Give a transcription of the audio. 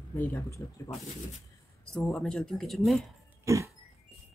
मिल गया कुछ ना कुछ रिकॉर्डिंग के लिए। सो अब मैं चलती हूँ किचन में।